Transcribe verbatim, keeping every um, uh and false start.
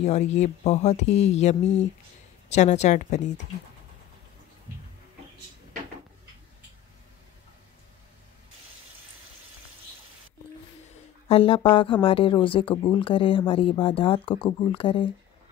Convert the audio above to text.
और ये बहुत ही यमी चना चाट बनी थी। अल्लाह पाक हमारे रोज़े कबूल करे, हमारी इबादत को कबूल करे।